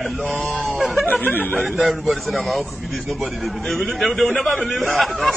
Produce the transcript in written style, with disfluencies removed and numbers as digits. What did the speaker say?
Long. I dey tell everybody say na my uncle be this, nobody dey believe. They will never believe. Now they don.